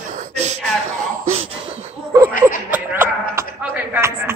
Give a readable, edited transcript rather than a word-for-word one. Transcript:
This cat off. We'll come back to you later. Okay, thanks.